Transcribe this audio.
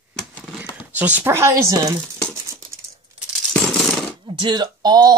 So Spryzen did all